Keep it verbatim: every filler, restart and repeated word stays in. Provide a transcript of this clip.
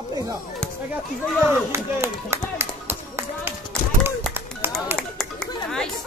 Ragazzi, svegliatevi! Nice.